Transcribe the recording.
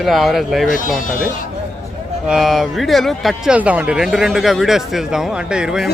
Average live వెయిట్లో ఉంటుంది. వీడియోలు కట్ చేద్దామండి, రెండు రెండుగా వీడియోస్ తీద్దాము. అంటే 20.